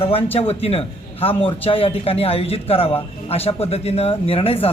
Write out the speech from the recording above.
सर्वांच्या वतीनं हा मोर्चा या ठिकाणी आयोजित करावा अशा पद्धतीनं निर्णय झाला.